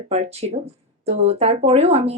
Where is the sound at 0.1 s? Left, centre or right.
Right.